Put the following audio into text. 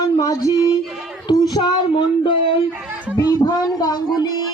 Majhi, Tushar Mondal, Bibhan Ganguly.